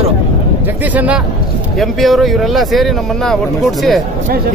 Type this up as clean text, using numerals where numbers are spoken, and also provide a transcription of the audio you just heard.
ಜಗದೀಶಣ್ಣ MP ಅವರು ಇವರೆಲ್ಲ ಸೇರಿ ನಮ್ಮನ್ನ ಒಟ್ಟುಗೂಡಿಸಿ.